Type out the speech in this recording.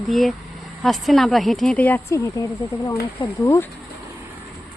দিয়ে আসছেন, আমরা হেঁটে হেঁটে যাচ্ছি। হেঁটে হেঁটে যেতে গেলে অনেকটা দূর।